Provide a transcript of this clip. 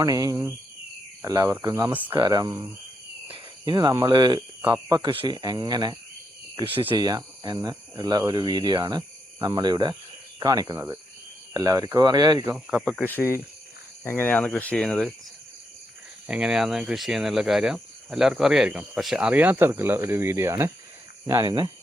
Morning, എല്ലാവർക്കും നമസ്കാരം. ഇനി നമ്മൾ കപ്പ കൃഷി എങ്ങനെ കൃഷി ചെയ്യാം എന്ന് ഉള്ള ഒരു വീഡിയോ ആണ് നമ്മളിവിടെ കാണിക്കുന്നത്. എല്ലാവർക്കും അറിയാമായിരിക്കും കപ്പ കൃഷി എങ്ങനെയാണ് കൃഷി ചെയ്യുന്നത്, എങ്ങനെയാണ് കൃഷി ചെയ്യുന്നുള്ള കാര്യം എല്ലാവർക്കും അറിയായിരിക്കും. പക്ഷെ അറിയാത്തവർക്കുള്ള ഒരു വീഡിയോ ആണ് ഞാനിന്ന്.